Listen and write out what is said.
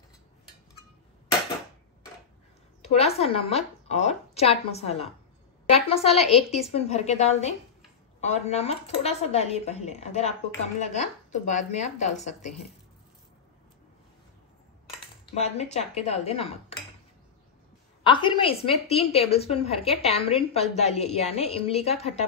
थोड़ा सा नमक और चाट मसाला। चाट मसाला 1 टीस्पून भर के डाल दें और नमक थोड़ा सा डालिए पहले, अगर आपको कम लगा तो बाद में आप डाल सकते हैं। बाद में चाट के डाल दें नमक। आखिर में इसमें 3 टेबलस्पून भर के टैमरिंड पल्प डालिए, यानी इमली का खट्टा।